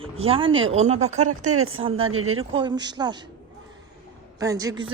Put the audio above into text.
Yani ona bakarak da evet sandalyeleri koymuşlar. Bence güzel.